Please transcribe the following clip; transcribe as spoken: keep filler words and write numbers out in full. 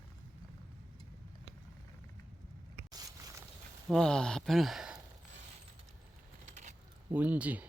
와, 앞에는 운지.